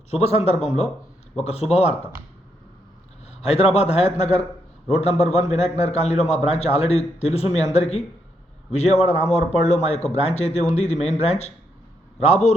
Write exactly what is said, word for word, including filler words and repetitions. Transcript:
శుభ సందర్భంలో ఒక శుభవార్త. Hyderabad Hayat Nagar road number one Vinayak Nagar కాలనీలో మా బ్రాంచ్ ఆల్రెడీ తెలుసు మీ అందరికీ. విజయవాడ రామవరప్పాడులో మా యొక్క బ్రాంచ్ అయితే ఉంది. ఇది మెయిన్ బ్రాంచ్. రాబో.